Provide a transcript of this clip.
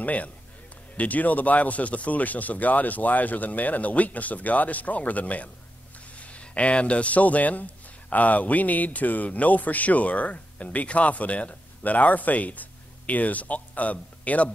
Men. Did you know the Bible says the foolishness of God is wiser than men and the weakness of God is stronger than men? And so then, we need to know for sure and be confident that our faith is in a